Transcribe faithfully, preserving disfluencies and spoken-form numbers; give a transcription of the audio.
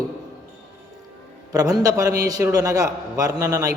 ప్రబంధ పరమేశ్వరుడు అనగా వర్ణన.